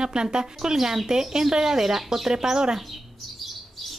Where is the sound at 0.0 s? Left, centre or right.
Centre.